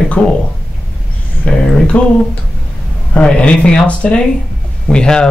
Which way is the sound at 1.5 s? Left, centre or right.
Left.